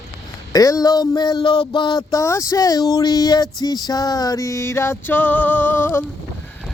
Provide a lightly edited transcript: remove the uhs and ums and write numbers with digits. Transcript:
এলো মেলো বাতাসে উড়িয়েছি শাড়ির আঁচল।